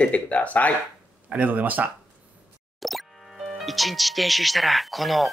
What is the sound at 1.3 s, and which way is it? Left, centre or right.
Speech, right.